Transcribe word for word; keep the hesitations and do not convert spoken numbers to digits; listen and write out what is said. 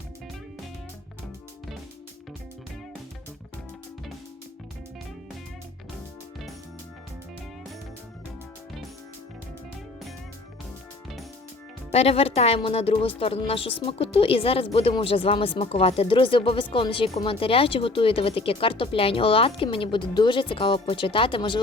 Перевертаємо на другу сторону нашу смакоту і зараз будемо вже з вами смакувати. Друзі, обов'язково напишіть в коментарях, чи готуєте ви такі картопляні оладки. Мені буде дуже цікаво почитати. Можливо,